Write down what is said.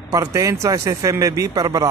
Partenza SFMB per Bra.